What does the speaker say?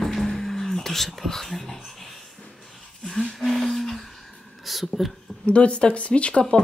Дуже пахне. Супер. Доць, так свічка пахне.